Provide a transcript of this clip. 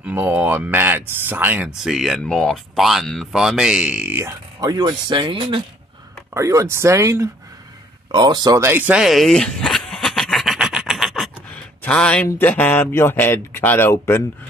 More mad sciency and more fun for me. Are you insane? Are you insane? Oh, so they say. Time to have your head cut open.